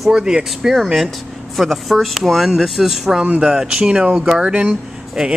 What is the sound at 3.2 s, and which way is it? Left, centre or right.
Speech, right.